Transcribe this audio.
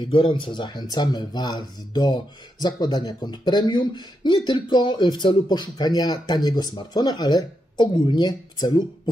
Gorąco zachęcamy Was do zakładania kont premium, nie tylko w celu poszukania taniego smartfona, ale ogólnie w celu